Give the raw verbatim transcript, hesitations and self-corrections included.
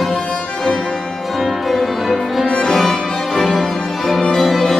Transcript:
(no speech)